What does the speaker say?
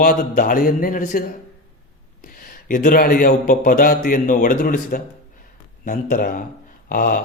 ದಾಳಿಯನ್ನೇ ನಡೆಸಿದ. ಎದುರಾಳಿಯ ಒಬ್ಬ ಪದಾತಿಯನ್ನು ಒಡೆದುರುಳಿಸಿದ. ನಂತರ ಆ.